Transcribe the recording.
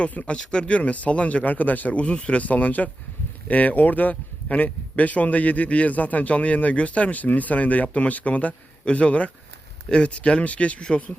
Olsun, açıkları diyorum ya, sallanacak arkadaşlar, uzun süre sallanacak. Orada hani 5-10'da 7 diye zaten canlı yayında göstermiştim Nisan ayında yaptığım açıklamada özel olarak. Evet, gelmiş geçmiş olsun.